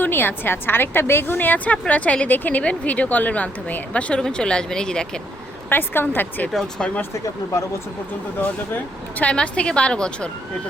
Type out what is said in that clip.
বেগুনি আছে, আচ্ছা আরেকটা বেগুনি আছে, আপনারা চাইলে দেখে নেবেন ভিডিও কলের মাধ্যমে বা শোরুমে চলে আসবেন। এই যে দেখেন, প্রাইস কেমন থাকছে? এটাও 6 মাস থেকে আপনার 12 বছর পর্যন্ত দেওয়া যাবে। 6 মাস থেকে 12 বছর। এটা।